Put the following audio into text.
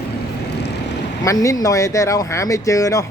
มันนิดหน่อยแต่เราหาไม่เจอเนาะ